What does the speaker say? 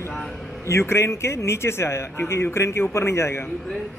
Ukraine के नीचे से आया, क्योंकि यूक्रेन के ऊपर नहीं जाएगा। यूक्रेन।